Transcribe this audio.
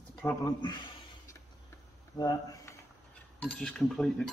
The problem that is just completely